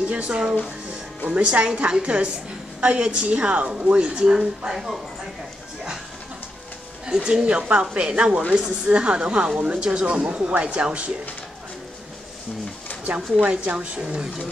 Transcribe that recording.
也就是说，我们下一堂课2月7号，我已经有报备。那我们14号的话，我们就说我们户外教学，讲户外教学。